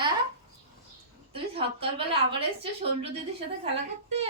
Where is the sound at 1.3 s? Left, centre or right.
Centre.